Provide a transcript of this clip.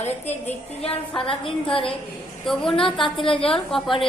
ঘরেতে দিচ্ছি জল সারাদিন ধরে, তবু না তাতলে জল কপালে।